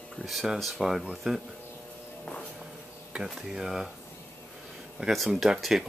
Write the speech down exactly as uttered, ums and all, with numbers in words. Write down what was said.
Pretty satisfied with it. Got the uh, I got some duct tape.